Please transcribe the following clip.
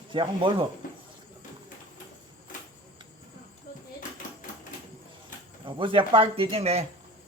เสียบข้างบนผม เอาบ่เสียบปลั๊กติดยังไง